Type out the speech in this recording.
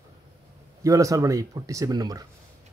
ये वाला सवाल बनाइए 47 नंबर।